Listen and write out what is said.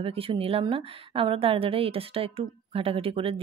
কিছু নিলাম না, আমরা দাঁড়িয়ে দাঁড়িয়ে এটা সেটা একটু ঘাটাঘাটি করে।